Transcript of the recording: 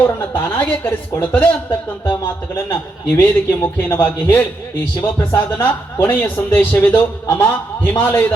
ಅವರನ್ನ ತಾನಾಗೆ ಕರೆಸಿಕೊಳ್ಳುತ್ತದೆ ಅಂತಕ್ಕಂಥ ಮಾತುಗಳನ್ನ ಈ ವೇದಿಕೆ ಮುಖೇನವಾಗಿ ಹೇಳಿ ಈ ಶಿವಪ್ರಸಾದನ ಕೊನೆಯ ಸಂದೇಶವಿದು. ಅಮ್ಮ, ಹಿಮಾಲಯದ.